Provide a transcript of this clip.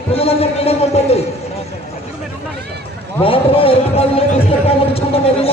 పిల్లలందరూ నీడకు పంపండి. వాటర్, అరటి పళ్ళు, బిస్కెట్ ప్యాకెట్ ఇచ్చుకుంటాం.